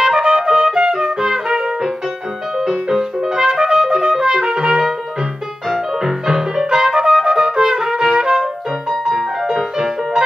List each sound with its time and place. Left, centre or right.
0.0 s music: right
0.8 s music: centre
2.6 s music: centre
4.4 s music: centre
5.7 s music: centre
9.0 s music: centre